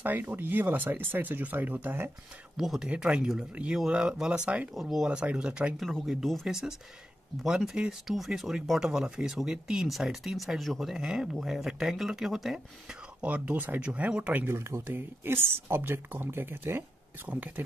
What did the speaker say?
Side और ये वाला साइड, इस साइड से जो साइड होता है वो होते हैं ट्रायंगुलर। ये वाला साइड और वो वाला साइड होता है ट्रायंगुलर। हो गए दो faces, one face, two face और एक बॉटम वाला फेस, हो गए तीन साइड्स। तीन साइड जो होते हैं वो है रेक्टेंगुलर के होते हैं और दो साइड जो है वो ट्रायंगुलर के होते हैं। इस ऑब्जेक्ट को हम क्या कहते हैं, इसको हम कहते हैं।